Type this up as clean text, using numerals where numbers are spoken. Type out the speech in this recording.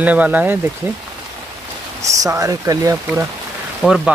वाला है। देखिए सारे कलियां पूरा। और।